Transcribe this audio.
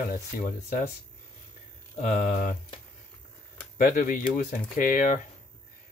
Let's see what it says. Battery use and care.